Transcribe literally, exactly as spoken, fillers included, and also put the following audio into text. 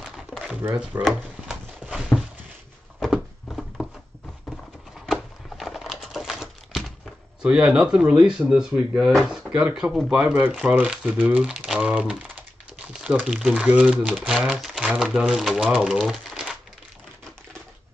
Congrats, bro. So yeah, nothing releasing this week, guys. Got a couple buyback products to do. Um, this stuff has been good in the past. I haven't done it in a while, though.